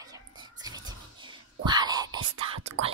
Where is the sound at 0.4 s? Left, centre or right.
Centre.